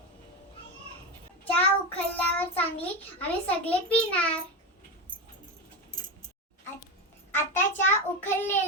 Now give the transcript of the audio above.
चहा उकळल्यावर चांगली आम्ही सगळे पिणार. आता चहा उकळलेला.